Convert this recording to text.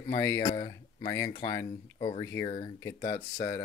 My incline over here, get that set